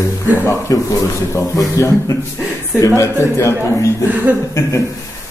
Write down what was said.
Remarquer au cours de cet entretien que ma tête est un peu vide.